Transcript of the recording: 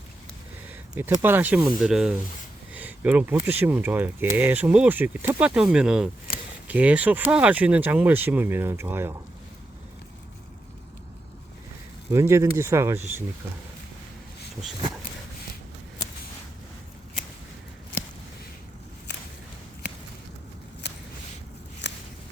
이 텃밭 하신 분들은 요런 부추 심으면 좋아요. 계속 먹을 수 있게 텃밭에 오면은 계속 수확할 수 있는 작물 심으면 좋아요. 언제든지 수확할 수 있으니까 좋습니다.